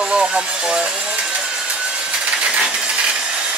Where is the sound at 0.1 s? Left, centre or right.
Right.